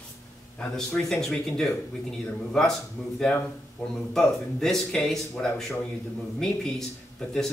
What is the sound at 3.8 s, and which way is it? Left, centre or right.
Speech, centre.